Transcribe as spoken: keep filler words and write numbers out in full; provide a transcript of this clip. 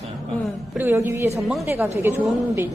응. 그리고 여기 위에 전망대가 되게 좋은 데.